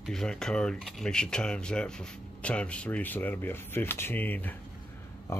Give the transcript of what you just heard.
Event card makes you times that for times 3, so that'll be a 15.